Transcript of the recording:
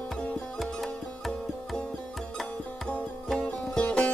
(no speech)